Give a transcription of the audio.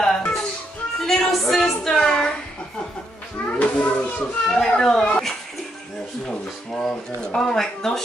Little sister. She is a little sister. I know. Yeah, she's gonna be small as hell. Oh my, no.